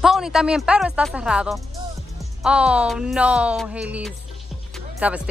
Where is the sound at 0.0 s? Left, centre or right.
Centre.